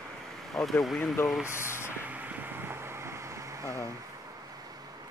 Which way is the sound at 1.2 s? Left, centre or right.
Left.